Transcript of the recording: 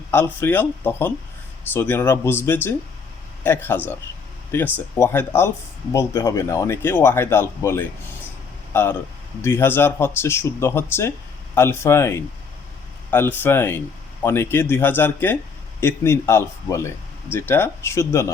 আলফ Real, তখন সৌদিয়ানরা বুঝবে যে 1000, ঠিক আছে। ওয়াহেদ আলফ বলতে হবে না, অনেকে ওয়াহেদ আলফ বলে। আর 2000 হচ্ছে শুদ্ধ হচ্ছে আলফাইন, আলফাইন। অনেকে 2000কে ইতনিন আলফ বলে, যেটা শুদ্ধ নয়।